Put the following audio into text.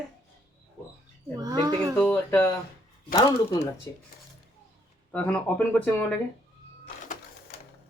দেখতে কিন্তু একটা দারুণ লুক লাগছে। তো এখন ওপেন করছি মোবাইলটাকে।